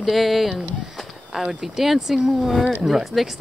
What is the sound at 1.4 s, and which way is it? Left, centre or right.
Speech, centre.